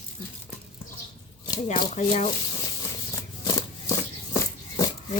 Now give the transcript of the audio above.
เขย่าเขย่า